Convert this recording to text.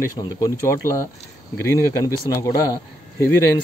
ఉంది. కొన్ని చోట్ల గ్రీన్గా కనిపిస్తున్నా కూడా హెవీ రైన్స్.